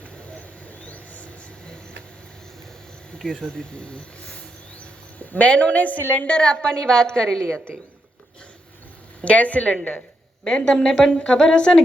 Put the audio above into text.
બહેનોને સિલિન્ડર આપવાની વાત કરેલી હતી, ગેસ સિલિન્ડર. બેન, તમને પણ ખબર હશે ને?